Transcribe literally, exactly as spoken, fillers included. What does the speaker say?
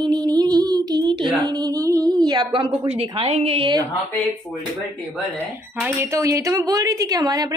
ये आपको हमको कुछ दिखाएंगे ये। यहाँ पे एक फोल्डेबल टेबल है। हाँ ये तो यही तो मैं बोल रही थी कि हमारे यहाँ पर।